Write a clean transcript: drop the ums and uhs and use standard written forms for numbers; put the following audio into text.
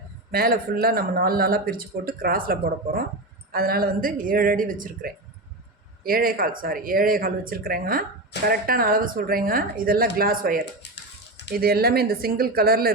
மேலே ஃபுல்லாக நம்ம 4 நாளாக பிரித்து போட்டு கிராஸில் போட போகிறோம். அதனால் வந்து 7 அடி வச்சுருக்கிறேன். 7.25, சாரி 7.25 வச்சுருக்கிறேங்க. கரெக்டான அளவு சொல்கிறேங்க. இதெல்லாம் கிளாஸ் ஒயர். இது எல்லாமே இந்த சிங்கிள் கலரில்.